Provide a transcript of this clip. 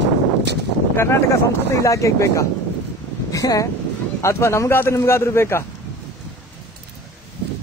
ಕರ್ನಾಟಕ ಸಂಸ್ಕೃತಿ ಇಲಾಖೆಗೆ ಬೇಕಾ? ಅಥವಾ ನಮಗಾದ್ರೂ ನಿಮ್ಗಾದ್ರೂ ಬೇಕಾ?